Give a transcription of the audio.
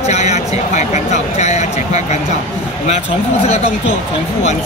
加压结块干燥，加压结块干燥。我们要重复这个动作，重复完。